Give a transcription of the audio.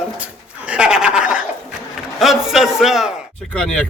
Hopsasa! Czekanie jak